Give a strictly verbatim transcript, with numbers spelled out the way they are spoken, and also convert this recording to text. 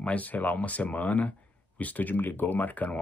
Mais, sei lá, uma semana, o estúdio me ligou marcando.